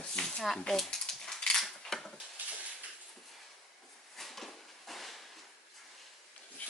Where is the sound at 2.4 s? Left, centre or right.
Right.